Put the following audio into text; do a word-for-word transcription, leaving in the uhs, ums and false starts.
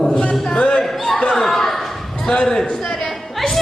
Trzy, cztery, cztery. Cztery.